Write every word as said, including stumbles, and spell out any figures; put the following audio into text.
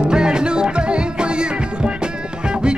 Brand new thing for you. We